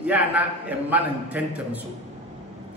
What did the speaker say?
Yɛ a na ɛmma no ntɛntɛm so.